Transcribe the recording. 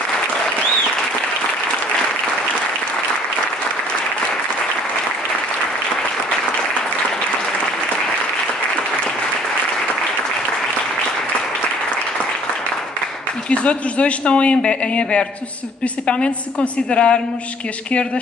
E que os outros dois estão em aberto, principalmente se considerarmos que a esquerda